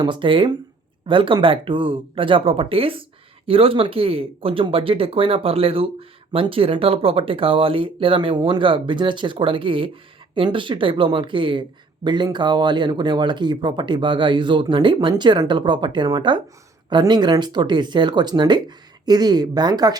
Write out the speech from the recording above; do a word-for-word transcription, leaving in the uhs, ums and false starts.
నమస్తే, welcome back to Raza Properties. ఈరోజు మనకి కొంచెం బడ్జెట్ ఎక్కువైనా పర్లేదు, మంచి రెంటల్ ప్రాపర్టీ కావాలి, లేదా మేము ఓన్గా బిజినెస్ చేసుకోవడానికి ఇండస్ట్రీ టైప్లో మనకి బిల్డింగ్ కావాలి అనుకునే వాళ్ళకి ఈ ప్రాపర్టీ బాగా యూజ్ అవుతుందండి. మంచి రెంటల్ ప్రాపర్టీ అనమాట. రన్నింగ్ రెంట్స్ తోటి సేల్కి వచ్చిందండి. ఇది బ్యాంకాక్.